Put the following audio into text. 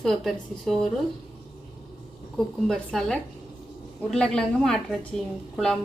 சிவப்பரிசி சோறு, cucumber salad, உருளைக்கிழங்கும் ஆட்டிறைச்சியும் குழம்பு.